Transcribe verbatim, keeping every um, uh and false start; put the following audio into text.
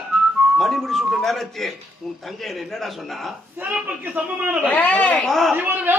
மணிமுடி சுட்ட நேரத்தில் உன் தங்கை என்னடா சொன்னா? சிறப்புக்கு சமமானவர். ஏய். சொல்லலாமா? நீ ஒரு.